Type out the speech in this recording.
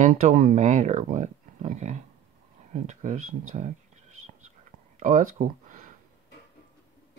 Matter, what? Okay. Oh, that's cool.